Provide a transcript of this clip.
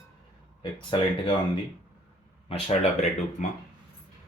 ఎక్సలెంట్గా ఉంది మసాలా బ్రెడ్ ఉప్మా.